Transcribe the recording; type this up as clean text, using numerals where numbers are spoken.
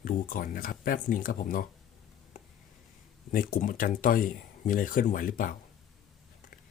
ดูก่อนนะครับ แป๊บหนึ่งครับผมเนาะ ในกลุ่มอาจารย์ต้อยมีอะไรเคลื่อนไหวหรือเปล่า